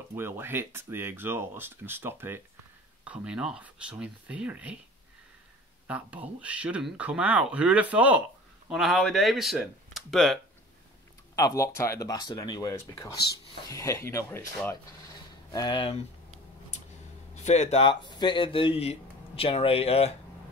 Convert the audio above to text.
Will hit the exhaust and stop it coming off. So in theory, that bolt shouldn't come out. Who'd have thought on a Harley Davidson? But I've Loctited the bastard anyways because, yeah, you know what it's like. Fitted that, fitted the generator.